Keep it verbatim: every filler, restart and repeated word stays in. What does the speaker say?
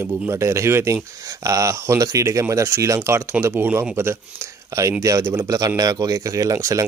බුම්රාට එරෙහිව. ඉතින් හොඳ ක්‍රීඩකයෙක්. මම හිතන්නේ ශ්‍රී ලංකාවටත් හොඳ පුහුණුවක්. මොකද ඉන්දියාවේ දෙවන පෙළ කණ්ඩායමක් වගේ එක ශ්‍රී ලංකා.